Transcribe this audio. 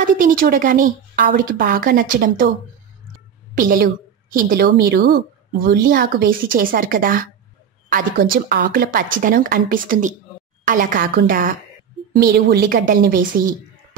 అది తిని చూడగానే ఆవిడికి బాగా నచ్చడంతో, పిల్లలు, ఇందులో మీరు ఉల్లి ఆకు వేసి చేశారు కదా, అది కొంచెం ఆకుల పచ్చిదనం అనిపిస్తుంది. అలా కాకుండా మీరు ఉల్లిగడ్డల్ని వేసి